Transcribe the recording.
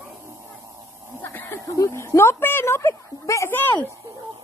Nope, nope. Besel.